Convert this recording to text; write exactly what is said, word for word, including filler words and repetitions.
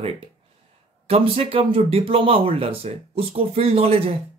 Rate. कम से कम जो diploma holders है उसको फील्ड नॉलेज है।